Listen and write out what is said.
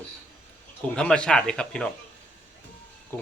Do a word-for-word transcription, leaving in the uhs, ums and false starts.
กุ้งธรรมชาติเลยครับพี่น้อง กุ้ง